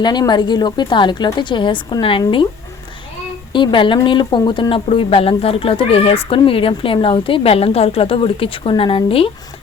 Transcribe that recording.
నీళ్ళని మరిగిలోపు తాలికలు అయితే చేసేసుకున్నానండి. ఈ బెల్లం నీళ్ళు పొంగుతున్నప్పుడు ఈ బెల్లం తాలికలు అయితే వేసేసుకుని మీడియం ఫ్లేమ్లో అయితే బెల్లం తాలికలతో ఉడికించుకున్నానండి.